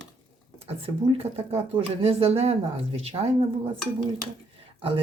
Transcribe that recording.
А цибулька така теж не зелена, а звичайна була цибулька. Але